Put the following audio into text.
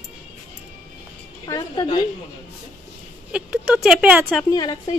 আর একটা দিন, একটু তো চেপে আছে, আপনি আর এক সাইজ।